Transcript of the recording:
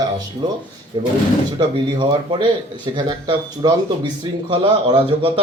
আসলো এবং কিছুটা বিলি হওয়ার পরে সেখানে একটা চূড়ান্ত বিশৃঙ্খলা, অরাজকতা।